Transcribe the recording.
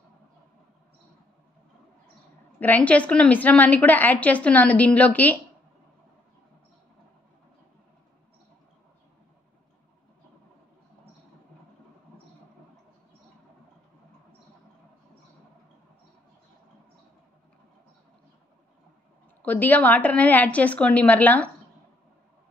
Grind చేసుకున్న మిశ్రమాన్ని కూడా యాడ్ చేస్తున్నాను దీనిలోకి. కొద్దిగా వాటర్ అనేది యాడ్ చేసుకోండి మరలా.